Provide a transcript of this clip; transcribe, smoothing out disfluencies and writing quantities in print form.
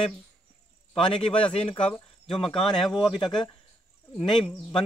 पाने की वजह से इनका जो मकान है वो अभी तक नहीं बन।